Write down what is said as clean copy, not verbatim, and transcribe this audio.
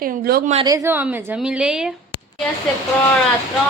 બ્લોગમાં રહેજો, અમે જમી લઈએ. છે 2:45.